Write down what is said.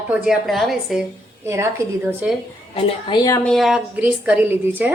જે આપણે આવે છે એ રાખી દીધો છે અને અહીંયા મેં આ ગ્રીસ કરી લીધી છે.